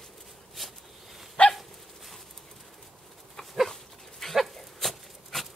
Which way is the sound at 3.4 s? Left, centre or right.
Centre.